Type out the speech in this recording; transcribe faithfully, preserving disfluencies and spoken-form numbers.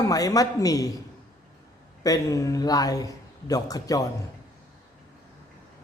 ไหมมัดหมี่ เป็นลายดอกขจร